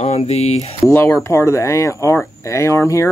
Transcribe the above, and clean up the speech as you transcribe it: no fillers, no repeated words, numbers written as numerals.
On the lower part of the A-arm here.